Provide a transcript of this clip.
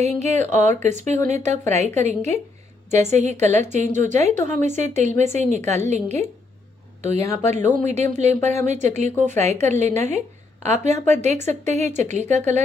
रहेंगे और क्रिस्पी होने तक फ्राई करेंगे। जैसे ही कलर चेंज हो जाए तो हम इसे तेल में से निकाल लेंगे। तो यहाँ पर लो मीडियम फ्लेम पर हमें चकली को फ्राई कर लेना है। आप यहाँ पर देख सकते हैं चकली का कलर।